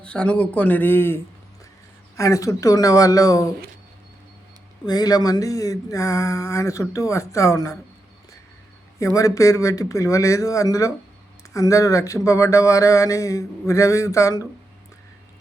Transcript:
సనుగుకొనిరి. ఆయన చుట్టూ ఉన్న వాళ్ళు వేల మంది ఆయన చుట్టూ వస్తూ ఉన్నారు. ఎవరి పేరు పెట్టి పిలవలేదు. అందులో అందరూ రక్షింపబడ్డవారే అని విర్రవీగుతాండ్రు.